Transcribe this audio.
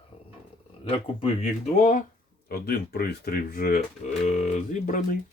Я купив їх два. Один пристрій вже зібраний.